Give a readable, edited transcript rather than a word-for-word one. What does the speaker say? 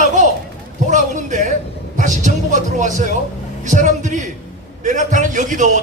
하고 돌아오는데 다시 정보가 들어왔어요. 이 사람들이 맨하탄은 여기도.